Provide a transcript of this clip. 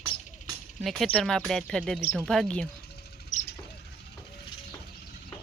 ને ખેતરમાં આપણે આજ ફેર દે દીધું ભાગ્યું.